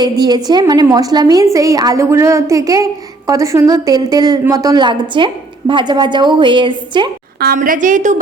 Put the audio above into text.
দিয়েছে, মানে মশলা মিন্স এই আলুগুলো থেকে কত সুন্দর তেল তেল মতন লাগছে, ভাজা ভাজাও হয়ে এসছে। আমরা যেহেতু